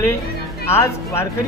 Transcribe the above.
आज वारकरी.